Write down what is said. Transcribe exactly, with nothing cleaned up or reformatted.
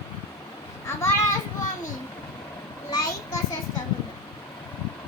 আবার আসবো আমি। লাইক আর সাবস্ক্রাইব করবে।